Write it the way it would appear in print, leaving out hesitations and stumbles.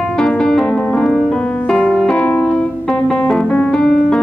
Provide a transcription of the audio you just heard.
(no speech)